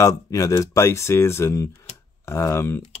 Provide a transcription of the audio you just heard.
You know, there's bases and